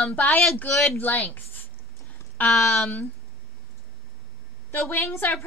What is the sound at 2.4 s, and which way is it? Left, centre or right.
Speech, centre.